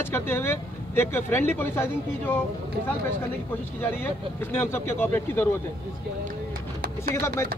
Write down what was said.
करते हुए एक फ्रेंडली पुलिसाइजिंग की जो मिसाल पेश करने की कोशिश की जा रही है, इसमें हम सबके कोऑपरेट की ज़रूरत है। इसी के साथ मैं।